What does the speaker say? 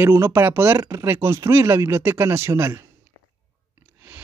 Perú, ¿no? Para poder reconstruir la Biblioteca Nacional.